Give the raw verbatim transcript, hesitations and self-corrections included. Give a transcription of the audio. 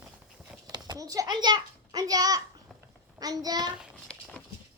뭉치 앉아, 앉아, 앉아.